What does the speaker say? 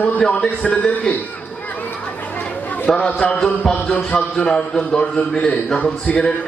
মধ্যে অনেক ছেলেদেরকে তারা 4 জন, 5 জন, 7 জন, 8 জন, 10 জন মিলে যখন সিগারেট।